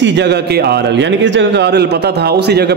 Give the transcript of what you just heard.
जगह के RL, यानी कि इस जगह का RL पता था, उसी जगह।